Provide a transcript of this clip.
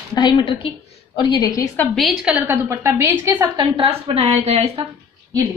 2.5 metre की। और ये देखिए इसका बेज कलर का दुपट्टा, बेज के साथ कंट्रास्ट बनाया गया इसका। ये लीजिए।